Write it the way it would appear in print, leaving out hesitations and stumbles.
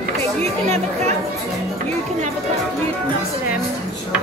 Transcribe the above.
Okay, you can have a cup. You can have a cup. You not for them.